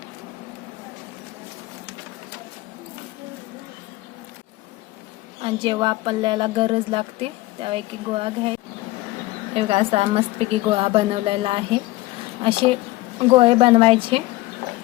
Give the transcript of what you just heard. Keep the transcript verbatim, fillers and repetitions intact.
आणि जेव्हा आपल्याला गरज लागते तेव्हा एक एक गोळा घ्यायचा. हे बघा, असा मस्तपैकी गोळा बनवलेला आहे. असे गोळे बनवायचे.